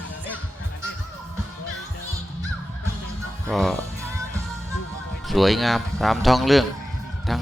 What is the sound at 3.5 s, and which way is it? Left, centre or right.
Speech, centre.